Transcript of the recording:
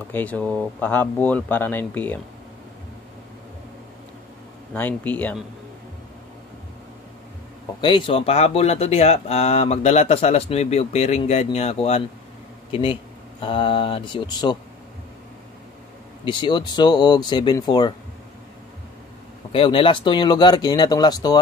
Okay, so pahabol para 9 PM. 9 PM. Okay, so ang pahabol na to diha, magdala ta sa alas 9 og pairing guide nga kuan kini 18. 18 og 74. Okay, og last yung lugar kini na tong last.